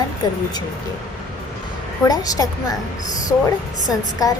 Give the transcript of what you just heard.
કરવું જોઈએ. હોળાષ્ટકમાં 16 સંસ્કાર.